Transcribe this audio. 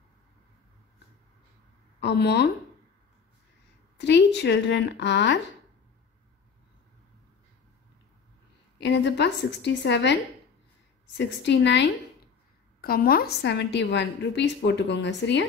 Among three children are என்னதுப்பா? 67, 69, 71 rupees போட்டுக்கோங்க, சரியா?